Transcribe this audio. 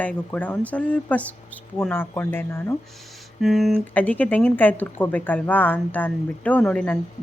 ಕೂಡ ಒಂದು ಸ್ವಲ್ಪ ಸ್ಪೂನ್ ಹಾಕ್ಕೊಂಡೆ ನಾನು. ಅದಕ್ಕೆ ತೆಂಗಿನಕಾಯಿ ತುರ್ಕೋಬೇಕಲ್ವಾ ಅಂತ ಅಂದ್ಬಿಟ್ಟು ನೋಡಿ ನಾನು.